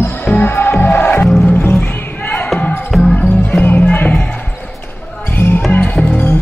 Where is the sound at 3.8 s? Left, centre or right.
Left.